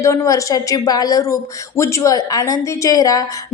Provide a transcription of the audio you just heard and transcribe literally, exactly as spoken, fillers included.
दोन वर्षांची बालरूप, उज्ज्वल, आनंदी चेहरा.